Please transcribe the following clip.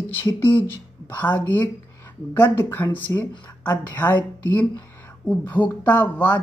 क्षितिज भाग 1 गद्य खंड से अध्याय 3 उपभोक्तावाद।